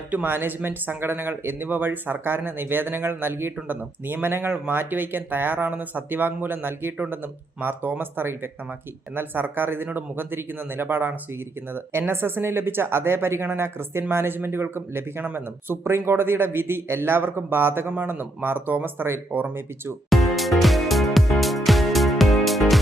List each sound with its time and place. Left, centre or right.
0.1 s speech: right
20.1 s music: centre